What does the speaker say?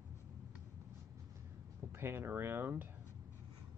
We'll pan around.